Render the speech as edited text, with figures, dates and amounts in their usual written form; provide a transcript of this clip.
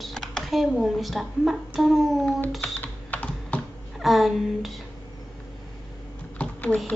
Okay, we're almost at McDonald's, and we're here.